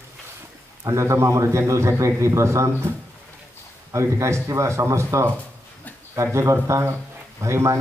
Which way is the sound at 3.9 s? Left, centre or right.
Right.